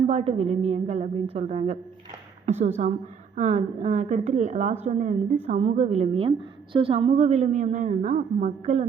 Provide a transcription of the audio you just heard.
பண்பாட்டு விழுமியங்கள் அப்படின்னு சொல்கிறாங்க. ஸோ அதுக்கடுத்து லாஸ்ட் வந்து என்னது? சமூக விழுமியம். ஸோ சமூக விழுமியம்னா என்னென்னா மக்கள்.